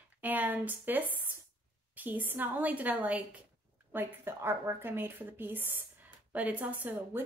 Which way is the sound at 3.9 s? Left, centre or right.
Right.